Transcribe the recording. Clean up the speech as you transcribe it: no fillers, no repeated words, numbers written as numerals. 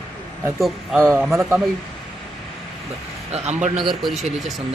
आणि तो आम्हाला कामा येईल. बरं. अंबड नगर परिषदेच्या संदर्भात.